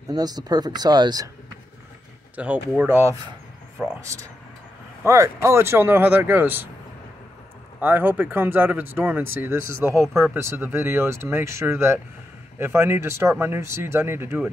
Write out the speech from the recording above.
And that's the perfect size to help ward off frost. All right, I'll let y'all know how that goes. I hope it comes out of its dormancy. This is the whole purpose of the video, is to make sure that if I need to start my new seeds, I need to do it.